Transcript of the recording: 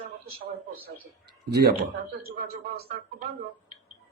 মতো সবাই পৌঁছায়। জি আপা। তাহলে যোগাযোগ ব্যবস্থা খুব ভালো।